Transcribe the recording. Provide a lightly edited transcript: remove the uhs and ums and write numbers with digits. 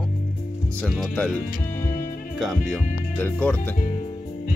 Se nota el cambio del corte.